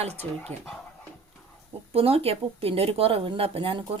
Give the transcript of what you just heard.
താളിച്ചൊഴിക്കുക. ഉപ്പ് നോക്കിയപ്പോൾ ഉപ്പിന്റെ ഒരു കുറവുണ്ട്. അപ്പം ഞാൻ കുറച്ച്.